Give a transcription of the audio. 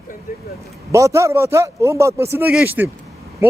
Batar batar. Oğlum batmasını geçtim.